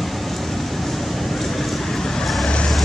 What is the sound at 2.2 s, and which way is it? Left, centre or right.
Vehicle, centre.